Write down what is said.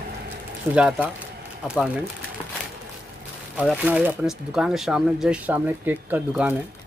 Sujata apartment. और अपना ये अपने दुकान के सामने, जस्ट सामने केक का दुकान है।